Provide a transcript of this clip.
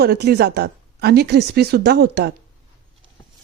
परतली जातात आणि क्रिस्पीसुद्धा होतात.